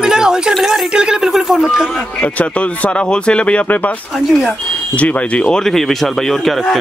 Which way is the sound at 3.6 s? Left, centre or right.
Left.